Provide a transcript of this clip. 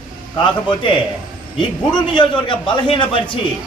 కాకపోతే ఈ గూడూరు నియోజకవర్గం బలహీనపరిచి.